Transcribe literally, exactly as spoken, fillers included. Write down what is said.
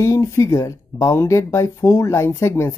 Plane figure bounded by four line segments.